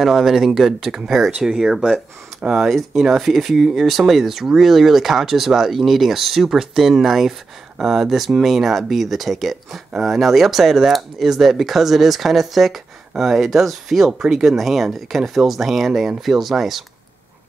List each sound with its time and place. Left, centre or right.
0.0 s speech: centre
2.4 s speech: right
2.9 s speech: centre